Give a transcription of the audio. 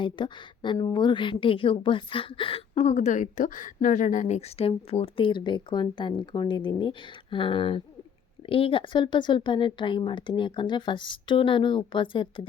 ಆಯಿತು. ನಾನು 3 ಗಂಟೆಗೆ ಉಪವಾಸ ಮುಗಿದೋಯ್ತು. ನೋಡೋಣ, ನೆಕ್ಸ್ಟ್ ಟೈಮ್ ಪೂರ್ತಿ ಇರಬೇಕು ಅಂತ ಅಂದ್ಕೊಂಡಿದ್ದೀನಿ. ಈಗ ಸ್ವಲ್ಪ ಸ್ವಲ್ಪನೇ ಟ್ರೈ ಮಾಡ್ತೀನಿ, ಯಾಕಂದರೆ ಫಸ್ಟು ನಾನು ಉಪವಾಸ ಇರ್ತಿದ್ದೆ.